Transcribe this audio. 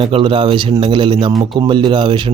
ഉള്ളൊരു ആവേശം ഉണ്ടെങ്കിലല്ലേ നമുക്കും വലിയൊരു ആവേശം.